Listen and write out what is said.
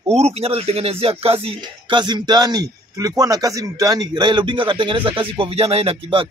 Uhuru Kenyatta alitengenezea kazi mtaani. Tulikuwa na kazi mtaani. Raila Odinga akatengeneza kazi kwa vijana, yeye na Kibaki.